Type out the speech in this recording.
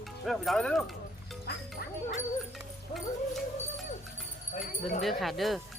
เร็วไปเร็ว เบิ่งเด้อค่ะเด้อ